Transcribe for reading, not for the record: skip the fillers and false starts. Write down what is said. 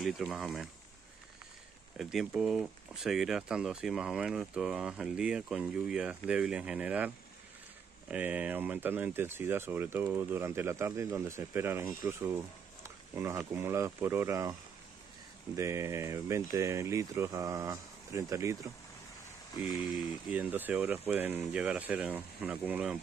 Litros más o menos. El tiempo seguirá estando así más o menos todo el día, con lluvias débiles en general, aumentando intensidad sobre todo durante la tarde, donde se esperan incluso unos acumulados por hora de 20 litros a 30 litros, y en 12 horas pueden llegar a ser un acúmulo.